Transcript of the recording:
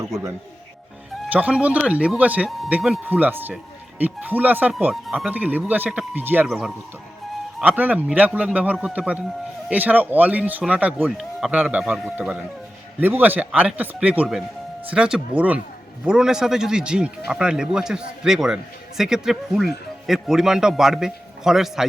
করবেন। যখন বন্ধুরা লেবু গাছে দেখবেন ফুল আসছে, এই ফুল আসার পর আপনাদেরকে লেবু গাছে একটা পিজিআর ব্যবহার করতে হবে। আপনারা মিরাকুলান ব্যবহার করতে পারেন, এছাড়া all in Sonata gold আপনারা ব্যবহার করতে পারেন। লেবু গাছে আর একটা স্প্রে করবেন, সেটা হচ্ছে বোরন। বোরনের সাথে যদি জিঙ্ক আপনারা লেবু গাছে স্প্রে করেন, সেক্ষেত্রে ফুল এর পরিমাণটাও বাড়বে, ফলের সাইজ।